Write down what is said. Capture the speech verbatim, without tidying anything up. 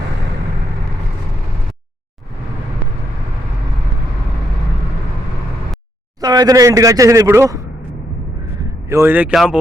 అయితే నేను ఇంటికి వచ్చేసింది ఇప్పుడు. ఇగో ఇదే క్యాంపు.